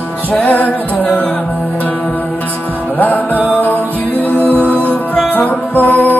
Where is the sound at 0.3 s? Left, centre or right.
Left.